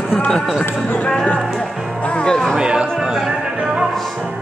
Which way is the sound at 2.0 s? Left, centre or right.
Centre.